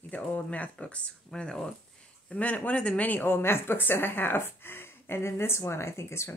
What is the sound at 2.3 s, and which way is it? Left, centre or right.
Speech, left.